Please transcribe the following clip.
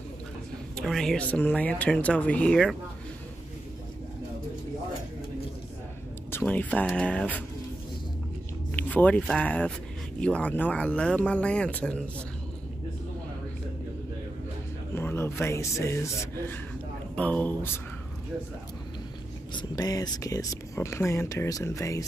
All right, here's some lanterns over here. 25, 45. You all know I love my lanterns. More little vases, bowls, some baskets, more planters and vases.